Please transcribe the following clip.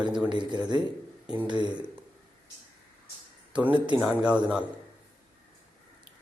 வழிந்து கொண்டிருக்கிறது. இன்று 94வது நாள்.